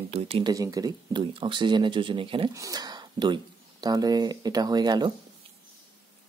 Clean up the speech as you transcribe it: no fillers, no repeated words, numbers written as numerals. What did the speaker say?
2, তিনটে জিঙ্কেরই 2, অক্সিজেনের যোজনী এখানে 2। তাহলে এটা হয়ে গেল।